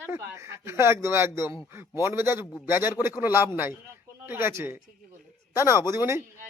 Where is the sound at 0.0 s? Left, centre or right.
Right.